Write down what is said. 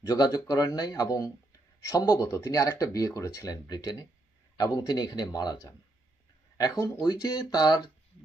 যোগাযোগ করেন নাই এবং সম্ভবত তিনি আরেকটা বিয়ে করেছিলেন ব্রিটেনে এবং তিনি এখানে মারা যান। এখন ওই যে তার